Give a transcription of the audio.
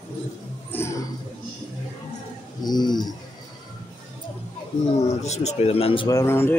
This must be the menswear around here.